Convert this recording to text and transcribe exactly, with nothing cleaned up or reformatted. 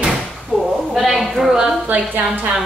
Cool. But I grew up like downtown.